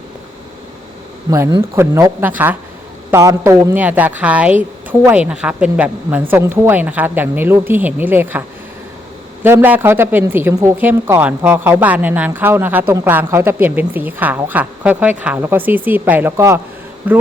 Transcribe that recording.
เหมือนขนนกนะคะ ตอนตูมเนี่ยจะคล้ายถ้วยนะคะ เป็นแบบเหมือนทรงถ้วยนะคะ อย่างในรูปที่เห็นนี่เลยค่ะ เริ่มแรกเขาจะเป็นสีชมพูเข้มก่อน พอเขาบานนานๆเข้านะคะ ตรงกลางเขาจะเปลี่ยนเป็นสีขาวค่ะ ค่อยๆขาวแล้วก็ซีๆไปแล้วก็